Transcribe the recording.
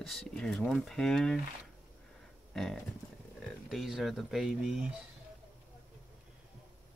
Let's see, here's one pair, and these are the babies.